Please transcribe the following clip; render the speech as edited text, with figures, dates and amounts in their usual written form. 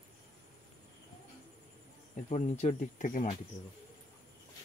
এরপর নিচের দিক থেকে মাটি দেবো।